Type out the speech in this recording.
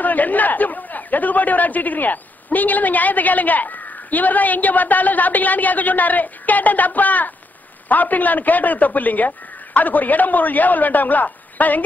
என்ன எதுக்கு பாட்டி ஒரு அடிச்சுட்டு இருக்கீங்க? நீங்களும் இந்த நியாயத்தை கேளுங்க. இவர் தான் எங்க பார்த்தாலும் சாப்பிட்டீங்களான்னு கேட்க சொன்னாரு. கேட்டேன் தப்பா? சாப்பிட்டீங்களான்னு கேட்டது தப்பு இல்லைங்க. அதுக்கு ஒரு இடம் பொருள் ஏவல் வேண்டாங்களா? நான் எங்க